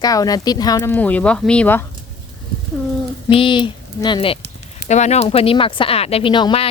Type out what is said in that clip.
เก่านะติดเฮานำหมู่อยู่บ่มีบ่ มี มีนั่นแหละ แต่ว่าน้องเพิ่นนี่มักสะอาดได้พี่น้องมา